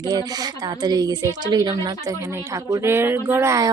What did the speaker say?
তাড়াতাড়ি হয়ে গেছে। অ্যাকচুয়ালি এরকম না, তো এখানে ঠাকুরের ঘরে।